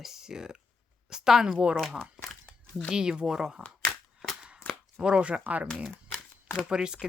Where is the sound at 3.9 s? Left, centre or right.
Left.